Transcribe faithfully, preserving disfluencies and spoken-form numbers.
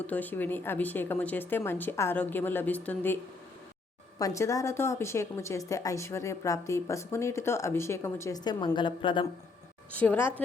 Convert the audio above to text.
శివుని అభిషేకము చేస్తే మంచి ఆరోగ్యము లభిస్తుంది. పంచదారతో అభిషేకము చేస్తే ఐశ్వర్య ప్రాప్తి, పసుపు నీటితో అభిషేకము చేస్తే మంగళప్రదం. శివరాత్రి.